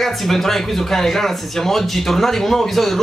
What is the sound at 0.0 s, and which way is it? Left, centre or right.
Speech, centre.